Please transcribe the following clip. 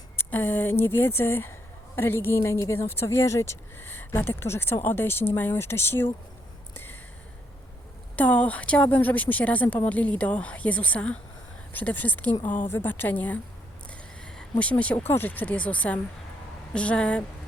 Niewiedzy religijnej, nie wiedzą, w co wierzyć, dla tych, którzy chcą odejść i nie mają jeszcze sił. To chciałabym, żebyśmy się razem pomodlili do Jezusa, przede wszystkim o wybaczenie. Musimy się ukorzyć przed Jezusem, że